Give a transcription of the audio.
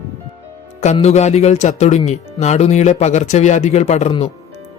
കന്നുകാലികൾ ചത്തൊടുങ്ങി. നാടുനീളെ പകർച്ചവ്യാധികൾ പടർന്നു.